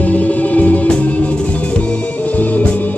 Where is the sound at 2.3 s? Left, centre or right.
Left.